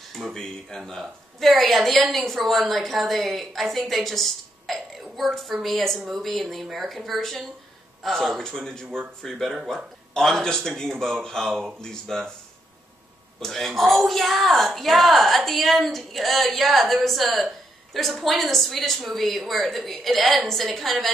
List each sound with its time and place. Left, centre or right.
0.1 s a woman's voice: centre
8.8 s speech: right
9.2 s a woman's voice: centre
13.4 s a woman's voice: centre